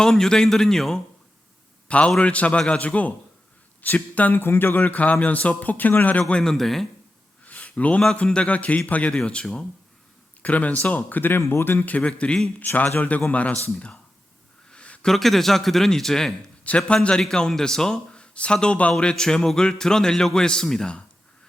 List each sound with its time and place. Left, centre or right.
0.0 s speech: centre
1.9 s a man's voice: left
4.4 s speech: left
6.4 s speech: centre
7.4 s a sound: left
8.1 s a man's voice: left
10.4 s speech: left
10.9 s speech: left
11.9 s a man's voice: left
12.5 s a man's voice: left
14.7 s a sound: left
15.0 s speech: centre
16.9 s a man's voice: left
18.1 s speech: left